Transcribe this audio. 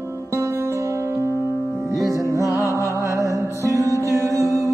Isn't hard to do.